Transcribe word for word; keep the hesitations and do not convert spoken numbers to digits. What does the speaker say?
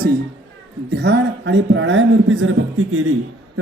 ध्यान आणि प्राणायामरूपी जर भक्ती केली.